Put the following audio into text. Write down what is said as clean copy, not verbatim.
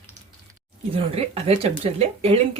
ಇದು ನೋಡ್ರಿ, ಅದೇ ಚಮಚದಲ್ಲಿ ಎಳ್ಳಿನ.